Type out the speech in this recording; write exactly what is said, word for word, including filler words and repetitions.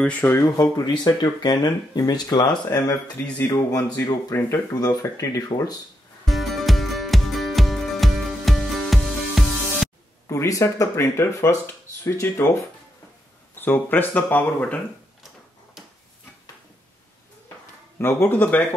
To show you how to reset your Canon imageCLASS M F three zero one zero printer to the factory defaults. To reset the printer, first switch it off. So press the power button. Now go to the back.